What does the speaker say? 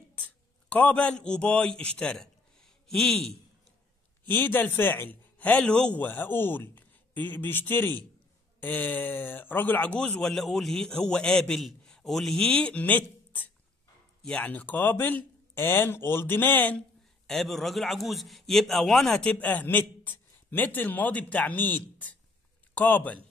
قابل و buy اشترى. He ده الفاعل. هل هو أقول بيشتري رجل عجوز ولا أقول he هو قابل؟ أقول he met، يعني قابل an old man، قابل رجل عجوز. يبقى 1 هتبقى met. Met الماضي بتاع meet، قابل.